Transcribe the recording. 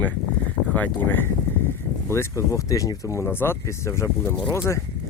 Хатніми. Близько 2 тижнів тому назад, після вже були морози.